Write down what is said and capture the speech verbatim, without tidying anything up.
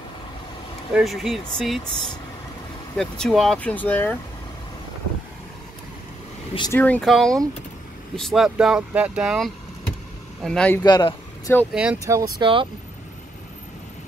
There's your heated seats. You got the two options there. Your steering column, you slap down that down, and now you've got a tilt and telescope.